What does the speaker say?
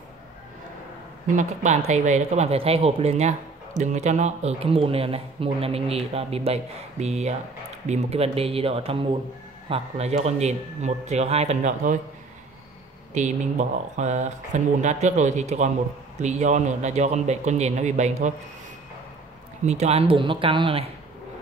Nhưng mà các bạn thay về là các bạn phải thay hộp lên nha, đừng có cho nó ở cái mùn này này. Mùn này mình nghĩ là bị bệnh, bị một cái vấn đề gì đó ở trong mùn, hoặc là do con nhện, một chỉ có hai phần đó thôi. Thì mình bỏ phần mùn ra trước rồi thì chỉ còn một lý do nữa là do con nhện nó bị bệnh thôi. Mình cho ăn bụng nó căng rồi này.